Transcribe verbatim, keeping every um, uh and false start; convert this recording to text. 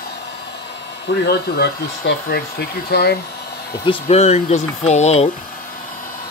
Pretty hard to wreck this stuff, friends. Take your time. If this bearing doesn't fall out,